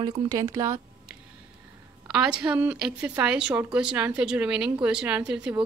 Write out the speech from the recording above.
वालेकुम 10th class. आज हम exercise short question answer जो remaining question answer थे वो।